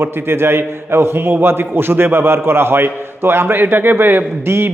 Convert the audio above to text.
পরবর্তীতে যাই হোমিওপ্যাথিক ওষুধে ব্যবহার করা হয়। তো আমরা এটাকে ডি।